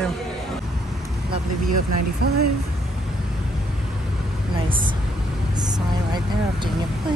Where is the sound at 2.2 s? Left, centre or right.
Right.